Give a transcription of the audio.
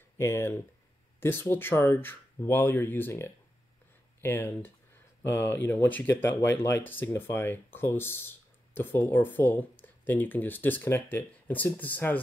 And this will charge while you're using it. And you know, once you get that white light to signify close to full or full, then you can just disconnect it. And since this has